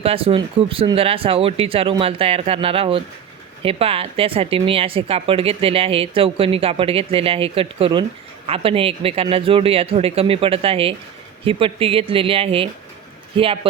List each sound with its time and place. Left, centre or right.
0.0 s speech: right